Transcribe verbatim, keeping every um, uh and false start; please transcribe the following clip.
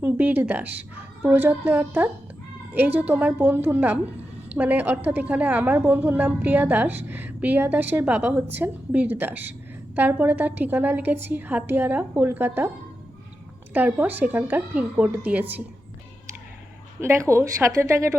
বীর দাস। প্রযত্নে অর্থাৎ এই যে তোমার বন্ধুর নাম, মানে অর্থাৎ এখানে আমার বন্ধুর নাম প্রিয়া দাস, প্রিয়া দাসের বাবা হচ্ছেন বীর দাস। তারপরে তার ঠিকানা লিখেছি হাতিয়ারা, কলকাতা। তারপর সেখানকার পিনকোড দিয়েছি। দেখো, সাতের দাগে।